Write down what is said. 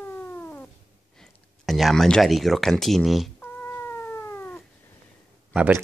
Andiamo a mangiare i croccantini? Ma perché?